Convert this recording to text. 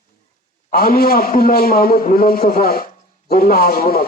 আমিও আব্দুল্লাহ মাহমুদ মিলন চাচার জন্য আসবো না।